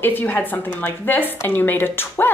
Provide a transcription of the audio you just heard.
If you had something like this and you made a 12,